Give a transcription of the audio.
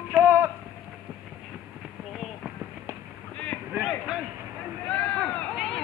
Shot!